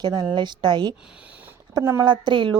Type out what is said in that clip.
നല്ല ഇഷ്ടമായി. അപ്പം നമ്മൾ അത്രയേ ഉള്ളൂ.